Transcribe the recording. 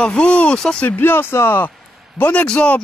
Bravo, ça c'est bien ça. Bon exemple.